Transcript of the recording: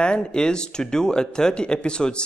Plan is to do a 30 episode.